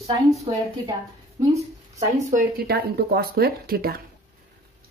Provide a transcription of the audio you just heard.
Sine square theta means sine square theta into cos square theta.